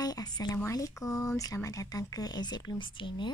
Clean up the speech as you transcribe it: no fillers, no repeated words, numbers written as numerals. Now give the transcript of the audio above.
Assalamualaikum. Selamat datang ke AZ Blooms Channel.